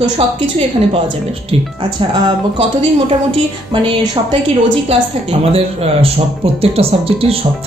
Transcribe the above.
তো সবকিছু এখানে পাওয়া যাবে। ঠিক। আচ্ছা, কতদিন মোটামুটি, মানে সপ্তাহে কি রোজই ক্লাস থাকে? আমাদের সব প্রত্যেকটা সাবজেক্টই।